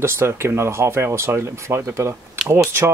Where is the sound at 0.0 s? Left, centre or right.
Right.